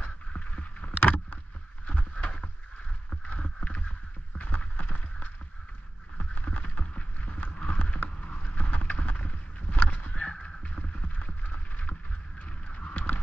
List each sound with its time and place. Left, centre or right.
0.3 s boat: left
0.9 s rowboat: left
1.9 s boat: left
4.6 s a sound: left
7.5 s clip-clop: left
7.8 s vehicle: left
8.4 s rowboat: left
10.1 s clip-clop: left
11.4 s a sound: left
12.9 s clip-clop: left